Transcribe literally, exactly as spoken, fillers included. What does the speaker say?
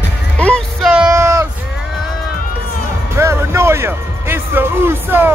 Usos! Paranoia, it's the Usos!